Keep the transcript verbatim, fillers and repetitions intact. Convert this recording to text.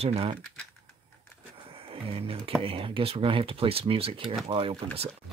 Or not. And okay, I guess we're gonna have to play some music here while I open this up.